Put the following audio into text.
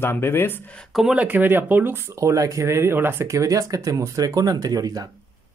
Dan bebés, como la Echeveria pollux o las Echeverias que te mostré con anterioridad.